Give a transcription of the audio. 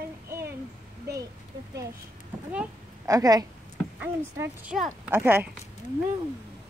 And bait the fish. Okay? Okay. I'm gonna start the truck. Okay.